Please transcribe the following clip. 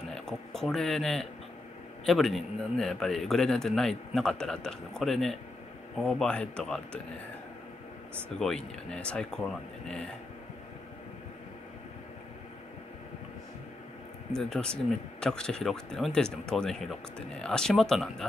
ね、これね、エブリにね、やっぱりグレードってなかったらあったら、これね、オーバーヘッドがあるとね、すごいんだよね。最高なんだよね。で、助手席めちゃくちゃ広くてね、運転席でも当然広くてね、足元なんで、